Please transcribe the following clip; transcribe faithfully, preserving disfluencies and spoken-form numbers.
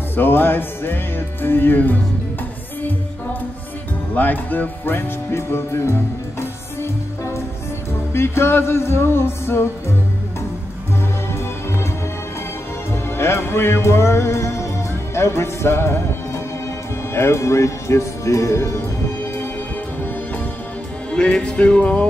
So I say it to you, like the French people do, because it's all so good. Every word, every sigh, every kiss, dear, leads to all.